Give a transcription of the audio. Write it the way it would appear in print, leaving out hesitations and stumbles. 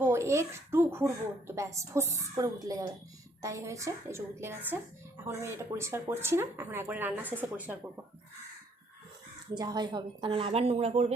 একটু ঘুরবো তো ব্যাস ফুস করে উতলে যাবে। তাই হয়েছে, এই যে উতলে গেছে। এখন আমি এটা পরিষ্কার করছি না, এখন একবারে রান্না শেষে পরিষ্কার করবো, যা হয় হবে, তা নাহলে আবার নোংরা পড়বে।